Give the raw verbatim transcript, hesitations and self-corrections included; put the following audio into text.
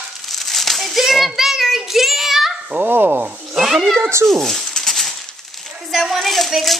It's even bigger, yeah! Oh, how come you got two? Because I wanted a bigger.